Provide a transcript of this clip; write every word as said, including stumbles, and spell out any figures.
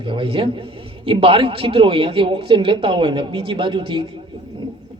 કહેવાય છે. એ બારીક છિદ્રો હોય, ત્યાંથી ઓક્સિજન લેતા હોય ને બીજી બાજુથી.